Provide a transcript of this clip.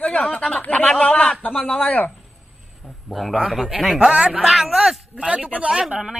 Tambah Taman Mala, Taman Mala ya. Bohong doang teman. Neng. Heeh, tah geus. Geus cukup. Pelit.